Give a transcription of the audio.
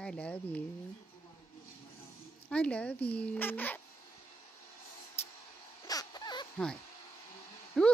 I love you. I love you. Hi. Ooh.